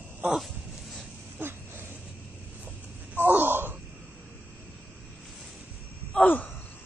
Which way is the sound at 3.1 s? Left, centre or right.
Right.